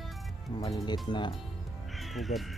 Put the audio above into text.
Maliliit na pugad.